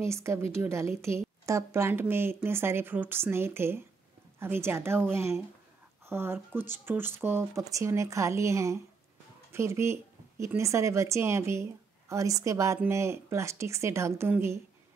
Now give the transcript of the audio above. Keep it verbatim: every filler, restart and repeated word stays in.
मैं इसका वीडियो डाली थी, तब प्लांट में इतने सारे फ्रूट्स नहीं थे, अभी ज़्यादा हुए हैं और कुछ फ्रूट्स को पक्षियों ने खा लिए हैं, फिर भी इतने सारे बचे हैं अभी। और इसके बाद मैं प्लास्टिक से ढक दूँगी।